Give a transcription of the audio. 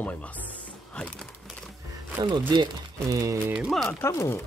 思います。はい。なので、まあ多分、